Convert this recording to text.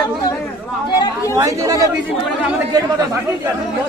কয়েকদিন আগে বিজেপি আমাদের গেট বাঁধা।